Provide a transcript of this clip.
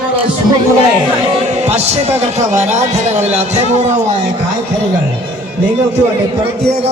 സുഹൃത്തുക്കളെ, പശ്ചിമഘട്ട വനാന്തരങ്ങളിൽ അത്യപൂർവമായ കായ്ക്കനികൾ നിങ്ങൾക്ക് വേണ്ടി പ്രത്യേക.